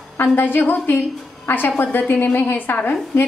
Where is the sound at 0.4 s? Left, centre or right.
Left.